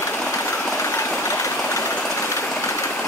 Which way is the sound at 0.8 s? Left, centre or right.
Left.